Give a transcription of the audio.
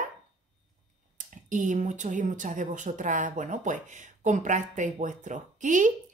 Y muchos y muchas de vosotras, bueno, pues comprasteis vuestros kits.